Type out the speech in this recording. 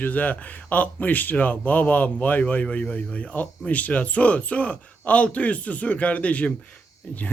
Ucuza 60 lira babam, vay vay vay vay vay, 60 lira su su, altı üstü su kardeşim.